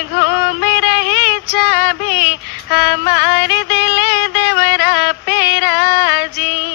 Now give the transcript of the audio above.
घूम रही चाबी, हमार दिल देवरा पे राजी।